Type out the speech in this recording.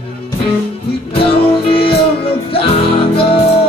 You don't live no cargo.